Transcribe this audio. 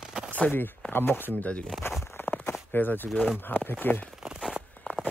셀이 안 먹습니다 지금. 그래서 지금 앞에 길.